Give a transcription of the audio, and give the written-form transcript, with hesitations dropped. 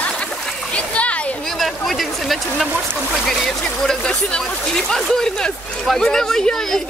Мы находимся на Черноморском побережье города Сочи. Не позорь нас! Мы на Майами.